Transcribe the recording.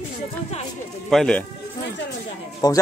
पहले। पहुँचा।